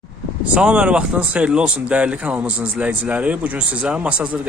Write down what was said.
Salam, hər vaxtınız xeyirli olsun dəyərli kanalımızın izləyiciləri. Bu gün sizə Masazır.